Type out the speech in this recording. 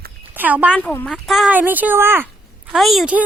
แถวบ้านผมอะถ้าใครไม่เชื่อว่า เฮ้ยอยู่ที่